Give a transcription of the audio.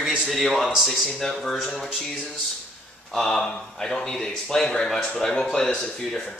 Previous video on the 16th note version with cheeses. I don't need to explain very much, but I will play this at a few different